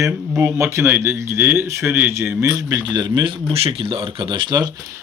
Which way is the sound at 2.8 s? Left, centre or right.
Right.